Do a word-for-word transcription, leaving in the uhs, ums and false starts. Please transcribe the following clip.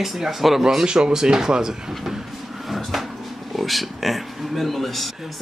Hold up, bro. Let me show what's in your closet. Oh shit, damn. Minimalist.